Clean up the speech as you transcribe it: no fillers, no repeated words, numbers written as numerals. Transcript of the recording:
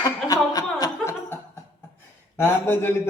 அம்மா. நான் தான் சொல்லி.